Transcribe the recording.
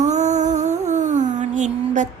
இன்பத்.